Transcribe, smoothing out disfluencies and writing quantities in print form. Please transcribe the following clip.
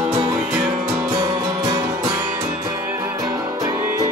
You will be.